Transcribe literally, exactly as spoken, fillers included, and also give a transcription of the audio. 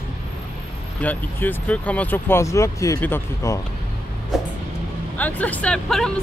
Ya iki yüz kırk ama çok fazla ki, bir dakika. Arkadaşlar, paramız